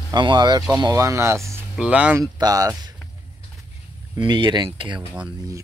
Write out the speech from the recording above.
Vamos a ver cómo van las plantas. Miren qué bonito.